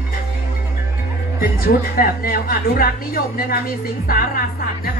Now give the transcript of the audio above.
เป็นชุดแบบแนวอนุรักษ์นิยมนะคะ มีสิงสาราสัตว์นะคะ